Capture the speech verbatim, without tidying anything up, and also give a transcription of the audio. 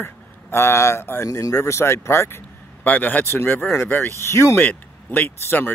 Uh, in, in Riverside Park by the Hudson River on a very humid late summer.